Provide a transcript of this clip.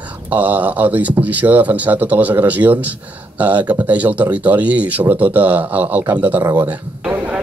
A la disposició de defensar totes les agressions que pateix el territori i sobretot al Camp de Tarragona.